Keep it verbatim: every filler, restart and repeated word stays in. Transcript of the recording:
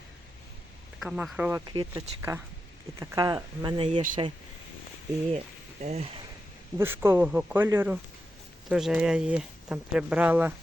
Така махрова квіточка. І така в мене є ще і е, бускового кольору. Теж я її там прибрала.